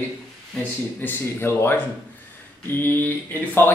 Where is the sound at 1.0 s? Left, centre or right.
Left.